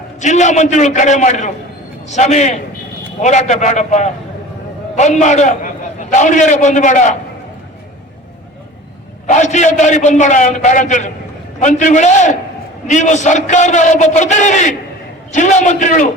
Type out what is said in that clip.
ಜಿಲ್ಲಾ ಮಂತ್ರಿಗಳು ಕರೆ ಮಾಡಿದ್ರು, ಸ್ವಾಮಿ ಹೋರಾಟ ಬೇಡಪ್ಪ, ಬಂದ್ ಮಾಡ, ದಾವಣಗೆರೆ ಬಂದ್ ಬೇಡ, ರಾಷ್ಟ್ರೀಯ ಹೆದ್ದಾರಿ ಬಂದ್ ಮಾಡ ಬೇಡ ಅಂತ ಹೇಳಿದ್ರು. ಮಂತ್ರಿಗಳೇ, ನೀವು ಸರ್ಕಾರದ ಒಬ್ಬ ಪ್ರತಿನಿಧಿ, ಜಿಲ್ಲಾ ಮಂತ್ರಿಗಳು.